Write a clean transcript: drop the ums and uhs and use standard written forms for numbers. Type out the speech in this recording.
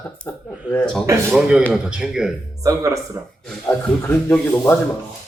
왜? 저는 물안경이랑 다 챙겨야죠. 선글라스랑. 아, 그런 얘기 너무 하지 마.